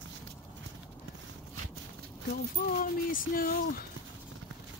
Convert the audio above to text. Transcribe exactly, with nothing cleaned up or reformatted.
Don't fall on me, snow.